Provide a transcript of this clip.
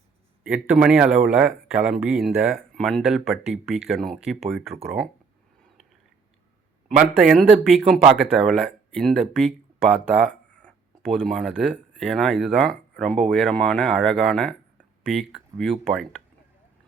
8 மணி அளவில் கிளம்பி இந்த மண்டல்பட்டி பீக்கை நோக்கி போயிட்டுருக்குறோம். மற்ற எந்த பீக்கும் பார்க்க தேவையில்ல, இந்த பீக் பார்த்தா போதுமானது. ஏன்னா இதுதான் ரொம்ப உயரமான அழகான peak view point.